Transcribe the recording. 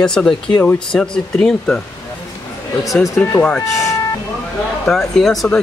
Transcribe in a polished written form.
Essa daqui é 830 watts, tá? E essa daqui